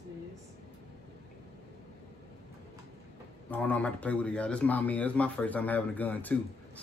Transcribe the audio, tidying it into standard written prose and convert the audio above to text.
I don't know, I'm gonna have to play with it, y'all. This is my first time having a gun too.